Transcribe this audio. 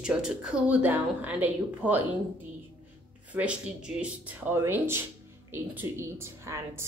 To cool down, and then you pour in the freshly juiced orange into it and.